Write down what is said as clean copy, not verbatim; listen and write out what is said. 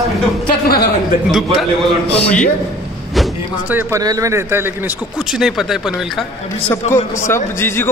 दुखतात मला म्हणतात. दुखतात? दोस्तों, ये पनवेल में रहता है, लेकिन इसको कुछ नहीं पता है पनवेल का। सबको सब जी जी को।